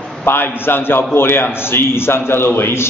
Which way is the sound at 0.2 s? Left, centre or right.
Left.